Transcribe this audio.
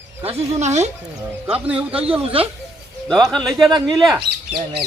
કશું શું નહીં, કપ ને એવું થઈ ગયેલું છે. દવાખાને લઈ જતા કે નહીં લ્યા? નહીં.